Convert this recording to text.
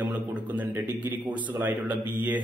നമ്മൾ കൊടുക്കുന്നുണ്ട്. Degree കോഴ്സുകളായിട്ടുള്ള BA,